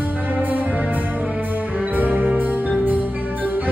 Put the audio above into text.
(no speech)